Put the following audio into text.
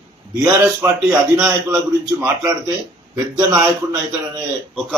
BRS party అధినాయకుల గురించి మాట్లాడితే పెద్ద నాయకుడిని అవుతాడనే ఒక